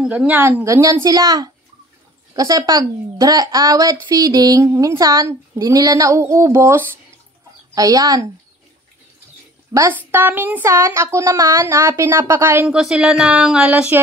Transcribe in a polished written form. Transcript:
Ganyan. Ganyan sila. Kasi pag wet feeding, minsan, di nila nauubos. Ayan. Basta minsan, ako naman, pinapakain ko sila ng alas 7.